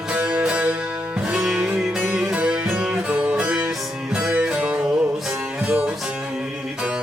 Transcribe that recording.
Re, re, mi, mi, re, mi, do, re, si, re, do, si, do, si, la.